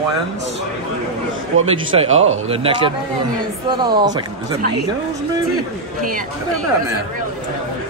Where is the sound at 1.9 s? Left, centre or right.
Right.